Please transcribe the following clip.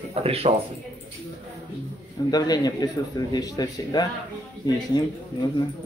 Отрешался. Давление присутствует, я считаю, всегда, и с ним нужно.